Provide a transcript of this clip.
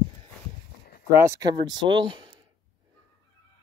Grass covered soil.